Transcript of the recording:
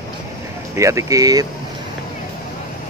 Lihat dikit.